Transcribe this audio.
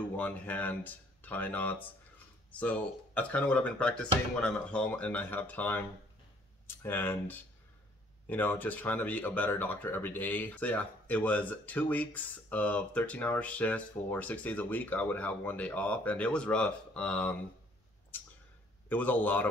One hand tie knots. So that's kind of what I've been practicing when I'm at home and I have time, and just trying to be a better doctor every day. So yeah, it was 2 weeks of 13-hour shifts for 6 days a week. I would have one day off, and it was rough. It was a lot of